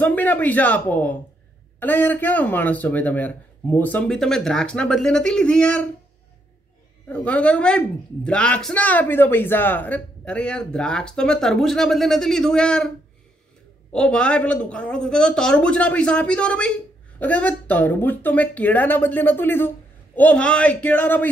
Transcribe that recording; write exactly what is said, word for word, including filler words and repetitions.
મોસંબીના પૈસા આપો. અલા યાર, કેવા માણસ છો ભાઈ તમે યાર, મોસંબી તમે દ્રાક્ષના બદલે નથી લીધી યાર. કહ્યું ભાઈ દ્રાક્ષના આપી દો પૈસા. અરે અરે યાર, દ્રાક્ષ તો મેં તરબૂચના બદલે નથી લીધું યાર. ઓ ભાઈ, પેલા દુકાનવાળો કહ્યું તરબૂચના પૈસા આપી દો ને ભાઈ. અરે ભાઈ, તરબૂચ તો મેં કેળાના બદલે નતું લીધું. ઓ ભાઈ, કેળાના પૈસા.